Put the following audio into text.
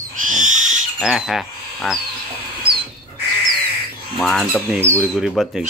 Mantep nih, gurih-gurih banget nih.